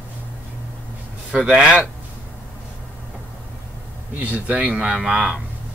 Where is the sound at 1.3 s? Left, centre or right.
Centre.